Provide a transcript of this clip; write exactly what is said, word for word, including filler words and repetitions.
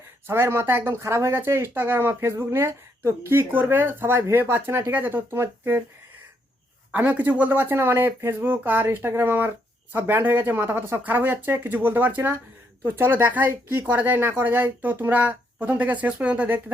সবাইয়ের মাথা একদম খারাপ হয়ে গেছে ইনস্টাগ্রাম আর ফেসবুক নিয়ে। তো কি করবে সবাই ভেবে পাচ্ছে না, ঠিক আছে? তো তোমাদের আমিও কিছু বলতে পারছি না, মানে ফেসবুক আর ইনস্টাগ্রাম আমার সব ব্যান্ড হয়ে গেছে, মাথা ফাথা সব খারাপ হয়ে যাচ্ছে, কিছু বলতে পারছি না। তো চলো দেখাই কি করা যায় না করা যায়। তো তোমরা প্রথম থেকে শেষ পর্যন্ত দেখতে।